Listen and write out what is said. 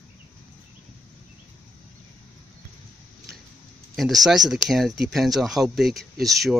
And the size of the can depends on how big is your